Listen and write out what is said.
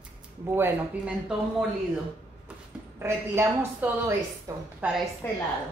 Bueno, pimentón molido. Retiramos todo esto para este lado.